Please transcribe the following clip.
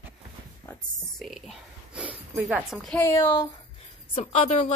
Let's see. We've got some kale, some other